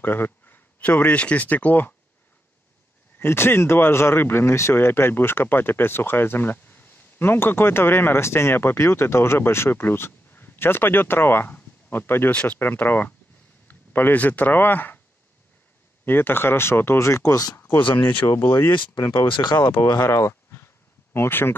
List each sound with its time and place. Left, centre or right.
0.0 s speech: left
3.2 s speech: left
16.1 s speech: left
17.0 s speech: left
17.6 s speech: left
19.0 s speech: left